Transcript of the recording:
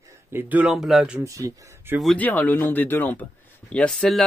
Les deux lampes là que je me suis... Je vais vous dire hein, le nom des deux lampes. Il y a celle-là.